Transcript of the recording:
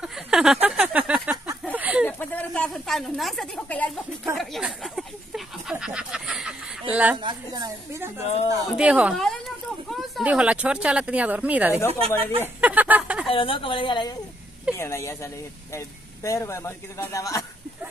Después de haber estado sentada en los Nancy, dijo que ya el mosquitero ya no. Dijo, la chorcha la tenía dormida. Dijo. No, como le dije. Pero no, como le dije a la mira, ya sale el perro de mosquito que andaba.